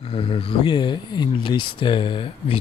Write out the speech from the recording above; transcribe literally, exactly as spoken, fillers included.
روی این لیست.